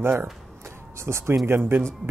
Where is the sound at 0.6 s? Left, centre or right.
Right.